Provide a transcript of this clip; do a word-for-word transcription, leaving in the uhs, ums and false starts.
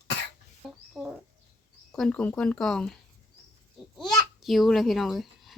คนกลุ่มคนกอง หิวเลยพี่น้องเอ้ย